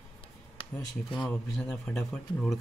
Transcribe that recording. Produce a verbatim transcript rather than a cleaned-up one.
બરાબર, સ્લીપરમાં વર્કપીસને તમે ફટાફટ લોડ.